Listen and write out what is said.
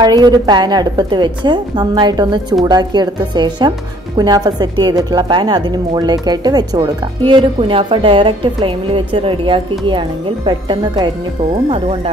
പഴയൊരു പാൻ അടുപ്പത്ത് വെച്ച് നന്നായിട്ടൊന്ന് ചൂടാക്കിയെടുത്ത ശേഷം കുനാഫ സെറ്റ് ചെയ്തിട്ടുള്ള പാൻ അതിന് മുകളിലേക്കായിട്ട് വെച്ച് കൊടുക്കാം. ഈ ഒരു കുനാഫ ഡയറക്റ്റ് ഫ്ലെയിമിൽ വെച്ച് റെഡിയാക്കുകയാണെങ്കിൽ പെട്ടെന്ന് കരിഞ്ഞു പോവും. അതുകൊണ്ടാണ്.